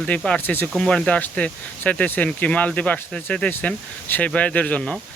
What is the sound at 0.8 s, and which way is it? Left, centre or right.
Speech, centre.